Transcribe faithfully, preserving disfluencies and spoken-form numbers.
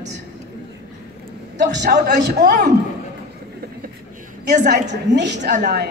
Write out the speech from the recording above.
Doch schaut euch um! Ihr seid nicht allein.